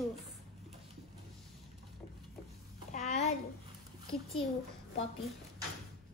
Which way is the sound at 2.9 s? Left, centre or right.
Centre.